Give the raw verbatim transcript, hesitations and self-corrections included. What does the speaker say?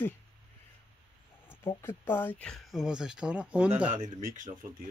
Pocketbike. Und was hast du da noch? Honda. Und dann habe ich den Mix noch von dir.